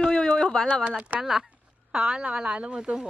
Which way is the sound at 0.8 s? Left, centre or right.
Right.